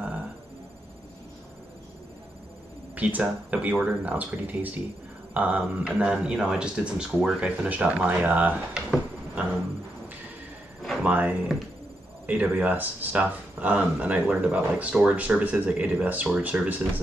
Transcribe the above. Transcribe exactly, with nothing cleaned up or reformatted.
Uh, pizza that we ordered, and that was pretty tasty. Um, and then, you know, I just did some schoolwork. I finished up my, uh, um, my A W S stuff, um, and I learned about like storage services, like A W S storage services.